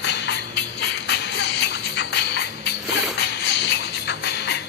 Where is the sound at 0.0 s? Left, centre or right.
Left.